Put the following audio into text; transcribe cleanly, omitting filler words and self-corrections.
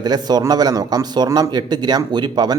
ഇതിലെ സ്വർണ്ണവില നോക്കാം. സ്വർണം 8 ഗ്രാം 1 പവൻ.